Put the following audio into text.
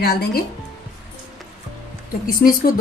डाल देंगे। तो किशमिश को